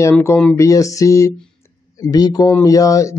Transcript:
MCom, BSc, BCom या।